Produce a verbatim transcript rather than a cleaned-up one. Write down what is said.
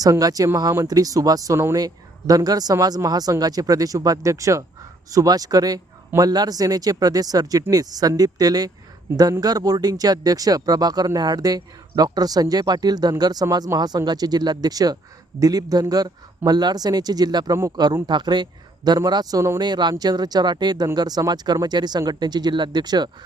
संघाचे महामंत्री सुभाष सोनवणे, धनगर समाज महासंघाचे प्रदेश उपाध्यक्ष सुभाष करे, मल्हार सेनेचे प्रदेश सरचिटणीस संदीप तेले, धनगर बोर्डिंगचे अध्यक्ष प्रभाकर न्याहाळदे, डॉक्टर संजय पाटील, धनगर समाज महासंघाचे जिल्हाध्यक्ष दिलीप धनगर, मल्हार सेनेचे जिल्हाप्रमुख अरुण ठाकरे, धर्मराज सोनवणे, रामचंद्र चराटे, धनगर समाज कर्मचारी संघटनेचे जिल्हाध्यक्ष.